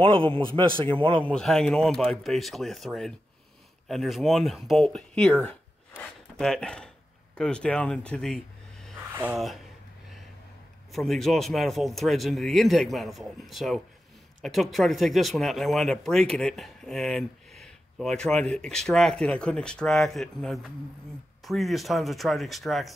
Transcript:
One of them was missing and one of them was hanging on by basically a thread. And there's one bolt here that goes down into the from the exhaust manifold threads into the intake manifold. So I tried to take this one out and I wound up breaking it. And so I tried to extract it. I couldn't extract it. And previous times I tried to extract